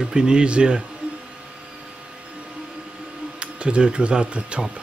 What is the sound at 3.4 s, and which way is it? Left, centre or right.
Speech, right.